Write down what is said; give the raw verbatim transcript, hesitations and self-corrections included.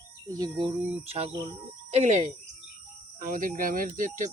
এই যে গরু ছাগল এগুলাই আমাদের গ্রামের যে একটা।